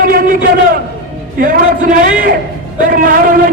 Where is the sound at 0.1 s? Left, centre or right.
Right.